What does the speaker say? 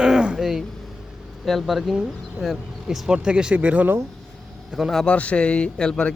এই এল parking spot থেকে সে বের হলো। এখন আবার সেই এল পার্কিং।